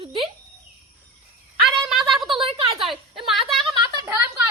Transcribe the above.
দিন। আরে মাজার বোতল লই কাজ যায়, এই মাজা আগে মাথা ঢেলাম।